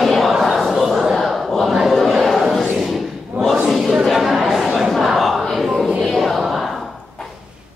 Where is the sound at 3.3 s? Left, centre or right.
Right.